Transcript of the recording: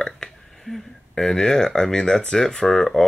And yeah, I mean, that's it for all.